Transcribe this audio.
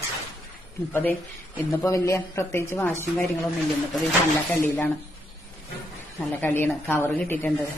ഇപ്പൊ ദേ ഇന്നിപ്പോ വലിയ പ്രത്യേകിച്ച് വാശിയും കാര്യങ്ങളൊന്നും ഇല്ല. ഇന്നിപ്പോ ദേ നല്ല കളിയിലാണ്, നല്ല കളിയാണ്. കവറ് കിട്ടിയിട്ടുണ്ട്.